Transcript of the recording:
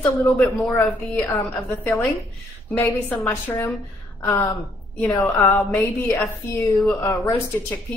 A little bit more of the filling, maybe some mushroom, maybe a few roasted chickpeas.